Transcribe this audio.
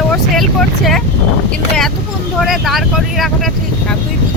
ও sell করছে, কিন্তু এতক্ষণ ধরে দাঁড় করিয়ে রাখাটা ঠিক না। তুই।